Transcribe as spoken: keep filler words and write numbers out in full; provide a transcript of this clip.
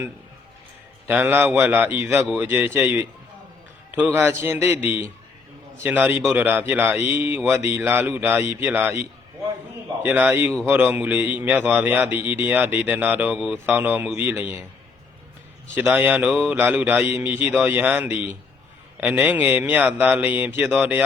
ဒံလဝက်လာဤဇက်ကိုအကျယ်ချဲ့၍ထိုအခါခြင်္သေ့သည်ရှင်သာရိပုတ္တရာဖြစ်လာ၏ဝက်သည်လာလုဒါယီဖြစ်လာ၏ဖြစ်လာ၏ဟုဟောတော်မူလေ၏မြတ်စွာဘုရားသည်ဤတရားဒေသနာတော်ကိုဆောင်တော်မူပြီးလျှင်ချစ်သားရဟန်းတို့လာလုဒါယီအမည်ရှိသောရဟန်းသည်အနည်းငယ်မျှသာလျှင်ဖြစ်သောတရား။